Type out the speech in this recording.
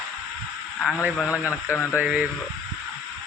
ആങ്ങളെയും പെങ്ങളും കണക്കാണ് ഡ്രൈവ് ചെയ്യുമ്പോൾ.